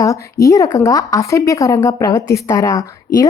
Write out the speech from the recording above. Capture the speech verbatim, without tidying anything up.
ఈ రకంగా అసభ్యకరంగా ప్రవర్తిస్తారా? ఇలా.